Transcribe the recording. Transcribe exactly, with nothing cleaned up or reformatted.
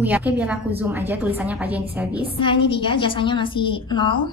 Ya, oke, biar aku zoom aja tulisannya apa aja yang di servis. Nah, ini dia jasanya masih nol.